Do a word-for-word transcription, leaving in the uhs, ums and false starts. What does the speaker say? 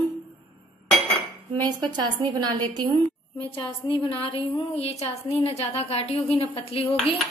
मैं इसको चाशनी बना लेती हूँ। मैं चाशनी बना रही हूँ। ये चाशनी ना ज़्यादा गाढ़ी होगी ना पतली होगी।